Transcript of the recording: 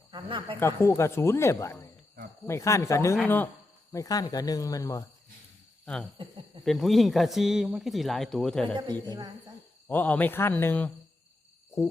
อาบน้ำไป กะคู่กะศูนย์เนี่ยบัดนี้ ครับ ไม่ค้านกะหนึ่งเนาะไม่ค้านกะหนึ่งมันบ่เป็นผู้หญิงกะสี่มันก็สิหลายตัวแท้ละตีไป อ๋อเอาไม่ค้านหนึ่งคู่